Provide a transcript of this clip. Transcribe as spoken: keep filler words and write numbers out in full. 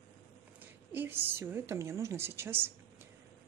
И все это мне нужно сейчас.